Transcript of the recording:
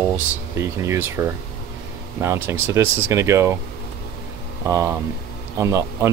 Holes that you can use for mounting. So this is going to go on the